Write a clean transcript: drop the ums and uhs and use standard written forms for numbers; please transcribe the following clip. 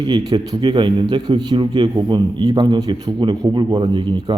이렇게 두 개가 있는데 그 기울기의 곱은 이 방정식의 두 근의 곱을 구하라는 얘기니까.